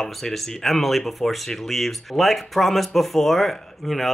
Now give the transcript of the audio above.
Obviously to see Emily before she leaves. Like promised before, you know,